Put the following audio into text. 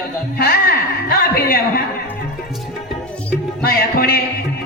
हा, हा, फिरी आव, हा। माया कोणे।